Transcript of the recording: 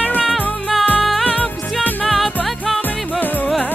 Around now, 'cause you're not welcome anymore.